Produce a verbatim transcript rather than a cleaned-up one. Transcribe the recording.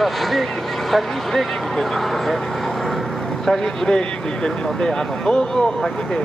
ブレーキ、車輪にブレーキついてるんですよね。車輪ブレーキついてるので、あのノーズを下げて。